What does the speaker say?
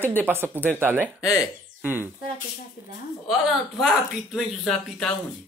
Que dê pra se aposentar, né? É. Será que dá? Olha, tu vai apito, vende os apitos aonde?